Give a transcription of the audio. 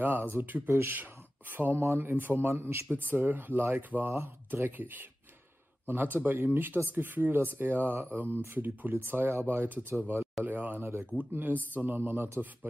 Ja, so typisch V-Mann, Informanten, Spitzel-like war, dreckig. Man hatte bei ihm nicht das Gefühl, dass er für die Polizei arbeitete, weil er einer der Guten ist, sondern man hatte bei